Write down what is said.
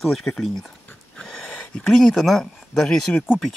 Втулочка клинит. И клинит она, даже если вы купите.